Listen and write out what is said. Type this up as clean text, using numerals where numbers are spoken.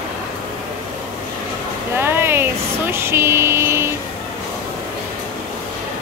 Guys, sushi.